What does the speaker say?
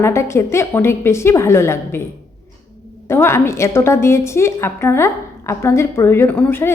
রান্নাটা খেতে অনেক বেশি ভালো লাগবে। তো আমি এতটা দিয়েছি, আপনারা আপনাদের প্রয়োজন অনুসারে।